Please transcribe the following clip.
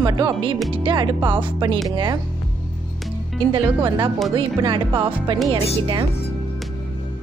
மட்டும் அப்படியே விட்டுட்டு அடுப்பை ஆஃப் பண்ணிவிடுங்க. இந்த அளவுக்கு வந்தால் போதும். இப்போ நான் அடுப்பை ஆஃப் பண்ணி இறக்கிட்டேன்.